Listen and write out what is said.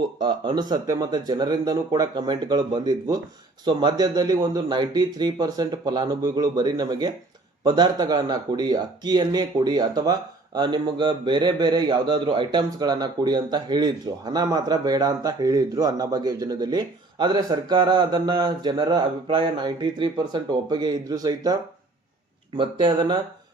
ಅನಿಸತ್ತೆ. ಮತ್ತೆ ಜನರಿಂದನೂ ಕೂಡ ಕಮೆಂಟ್ಗಳು ಬಂದಿದ್ವು. ಸೊ ಮಧ್ಯದಲ್ಲಿ ಒಂದು 93% ಫಲಾನುಭವಿಗಳು ಬರೀ ನಮಗೆ ಪದಾರ್ಥಗಳನ್ನ ಕೊಡಿ, ಅಕ್ಕಿಯನ್ನೇ ಕೊಡಿ ಅಥವಾ ನಿಮಗ ಬೇರೆ ಬೇರೆ ಯಾವ್ದಾದ್ರು ಐಟಮ್ಸ್ ಗಳನ್ನ ಕೊಡಿ ಅಂತ ಹೇಳಿದ್ರು. ಹಣ ಮಾತ್ರ ಬೇಡ ಅಂತ ಹೇಳಿದ್ರು ಅನ್ನಭಾಗ್ಯ ಯೋಜನೆಯಲ್ಲಿ. ಆದ್ರೆ ಸರ್ಕಾರ ಅದನ್ನ ಜನರ ಅಭಿಪ್ರಾಯ 93% ಒಪ್ಪಿಗೆ ಇದ್ರು ಸಹಿತ ಮತ್ತೆ ಅದನ್ನ.